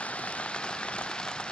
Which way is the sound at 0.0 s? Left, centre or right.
Left.